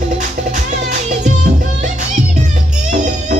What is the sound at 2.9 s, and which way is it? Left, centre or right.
Music, right.